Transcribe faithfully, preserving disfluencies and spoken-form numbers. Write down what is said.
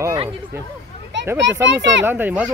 어. 내가 samosa landa.